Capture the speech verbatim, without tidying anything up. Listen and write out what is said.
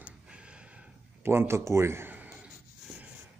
План такой.